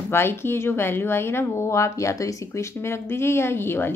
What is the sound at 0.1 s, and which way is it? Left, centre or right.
Speech, left.